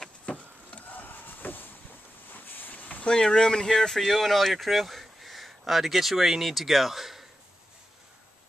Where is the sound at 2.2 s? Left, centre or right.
Left.